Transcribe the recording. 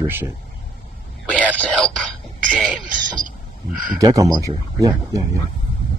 Shit. We have to help James. Gecko Muncher. Yeah.